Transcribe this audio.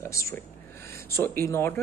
Straight. So in order